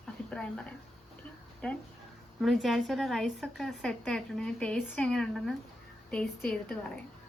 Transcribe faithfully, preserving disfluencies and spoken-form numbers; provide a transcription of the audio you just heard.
അഭിപ്രായം പറയാം. Okay, done. നമ്മൾ വിചാരിച്ച പോലെ റൈസൊക്കെ സെറ്റ് ആയിട്ടുണ്ട്. ടേസ്റ്റ് എങ്ങനെ ഉണ്ടെന്ന് ടേസ്റ്റ് ചെയ്തിട്ട് പറയാം.